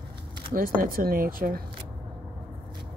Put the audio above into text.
Listening to nature.